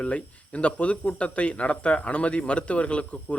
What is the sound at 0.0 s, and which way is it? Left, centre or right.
Speech, left.